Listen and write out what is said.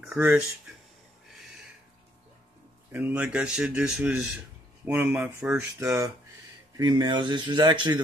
Krisp. And like I said, this was one of my first females. This was actually the